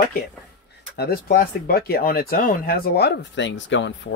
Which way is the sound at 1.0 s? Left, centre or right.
Left.